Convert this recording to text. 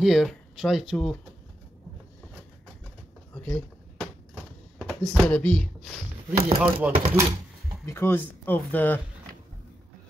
Here, try to, okay, this is gonna be really hard one to do because of the